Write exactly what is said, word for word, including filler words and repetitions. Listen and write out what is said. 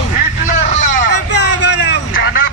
हिटलरला.